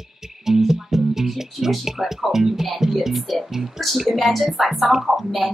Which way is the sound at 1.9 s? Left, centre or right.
Centre.